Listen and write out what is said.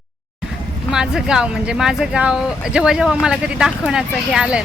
माझं गाव म्हणजे माझं गाव जेव्हा जेव्हा मला कधी दाखवण्याचं हे आलं.